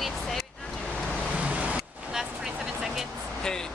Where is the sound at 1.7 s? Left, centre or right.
Centre.